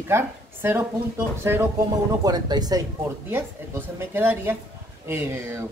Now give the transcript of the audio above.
0.0,146 por 10, entonces me quedaría